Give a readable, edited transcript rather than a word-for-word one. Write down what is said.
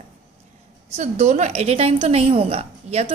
सो दोनों एट ए टाइम तो नहीं होगा, या तो।